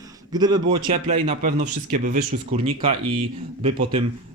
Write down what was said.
Gdyby było cieplej, na pewno wszystkie by wyszły z kurnika i by po tym